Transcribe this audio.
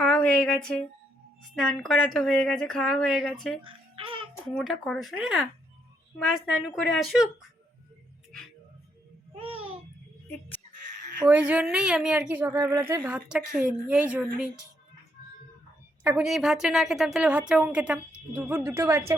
খাওয়া হয়ে গেছে, স্নান করা তো হয়ে গেছে, খাওয়া হয়ে গেছে। ঘুমোটা করো শোনা, মা স্নান করে আসুক। ওই জন্যেই আমি আর কি সকালবেলাতে ভাতটা খেয়ে নিই, এই জন্যেই। ঠিক এখন যদি ভাতটা না খেতাম তাহলে ভাতটা কখন খেতাম? দুপুর 2টো বাচ্চা।